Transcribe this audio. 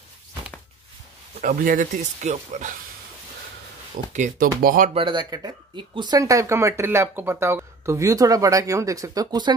अभी आ जाती है इसके ऊपर। ओके, तो बहुत बड़ा जैकेट है, ये कुशन टाइप का मटेरियल है, आपको पता होगा। तो व्यू थोड़ा बड़ा किया हूँ, देख सकते हो कुशन।